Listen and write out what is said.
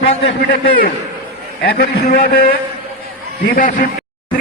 50 metre দৌড় এখনই শুরু হবে। দিবা।